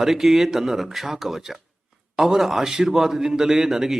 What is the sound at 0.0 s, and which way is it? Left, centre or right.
A man's voice, centre.